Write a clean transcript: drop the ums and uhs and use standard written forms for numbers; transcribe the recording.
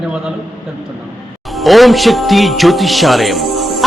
ధన్యవాదాలు తెలుపుతున్నాను. ఓం శక్తి జ్యోతిష్యాలయం.